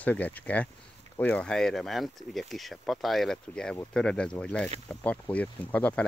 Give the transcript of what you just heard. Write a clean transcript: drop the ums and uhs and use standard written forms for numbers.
Szögecske olyan helyre ment, ugye kisebb patája lett, ugye el volt töredezve, hogy leesett a patkó, jöttünk hazafele.